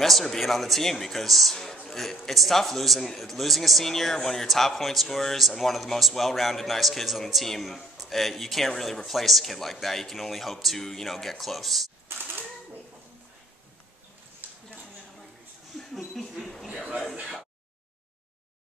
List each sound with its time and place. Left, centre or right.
0.0 s a man's voice: centre
12.1 s typewriter: right
15.8 s a sound: centre